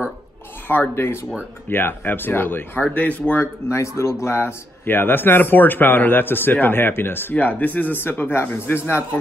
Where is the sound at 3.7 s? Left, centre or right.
Left.